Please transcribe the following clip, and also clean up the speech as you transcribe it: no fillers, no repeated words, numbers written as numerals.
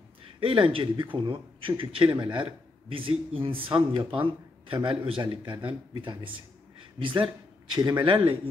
Eğlenceli bir konu çünkü kelimeler bizi insan yapan temel özelliklerden bir tanesi. Bizler kelimelerle